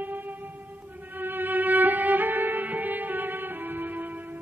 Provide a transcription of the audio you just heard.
(no speech)